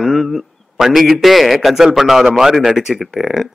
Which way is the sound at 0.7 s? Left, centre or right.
Centre.